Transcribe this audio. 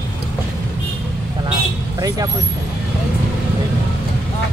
चला, प्राइस क्या पूछते?